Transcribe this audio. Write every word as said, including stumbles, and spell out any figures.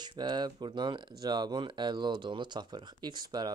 Və buradan cavabın əlli olduğunu tapırıq. X bərabər.